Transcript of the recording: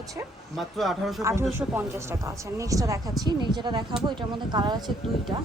হচ্ছে মাত্র 1850 টাকা। আচ্ছা, নেক্সটটা দেখাচ্ছি। নেক্সট যেটা দেখাবো এটার মধ্যে কালার আছে দুইটা।